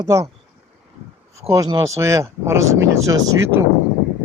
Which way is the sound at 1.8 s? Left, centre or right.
Right.